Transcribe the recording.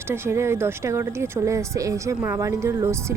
সেরে ওই 10টা 11টার দিকে চলে এসেছে। এসে মা বানিয়ে দিল লস্যি।